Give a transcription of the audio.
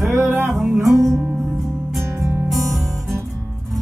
Third Avenue.